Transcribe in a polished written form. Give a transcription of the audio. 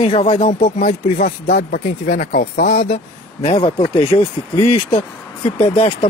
Já vai dar um pouco mais de privacidade para quem estiver na calçada, né? Vai proteger o ciclista. Se o pedestre